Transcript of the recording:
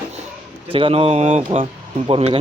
Sika no, kua, conforme.